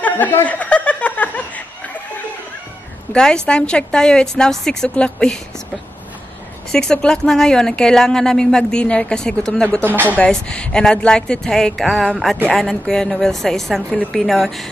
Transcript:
Guys, time check tayo. It's now 6 o'clock. Uy, super. 6 o'clock na ngayon. Kailangan naming mag-dinner kasi gutom na gutom ako, guys. And I'd like to take Ate Ann and Kuya Noel sa isang Filipino